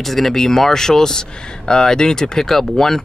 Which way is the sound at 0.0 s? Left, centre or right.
Centre.